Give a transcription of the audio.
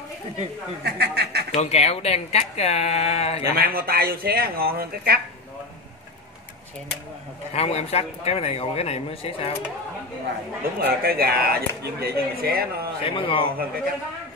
Cường kẹo đang cắt Mày mang bao tay vô xé ngon hơn cái cắt. Không, em sắc cái này còn cái này mới xé sao. Đúng là cái gà vịt như vậy nhưng mà xé nó xé mới ngon hơn cái cắt.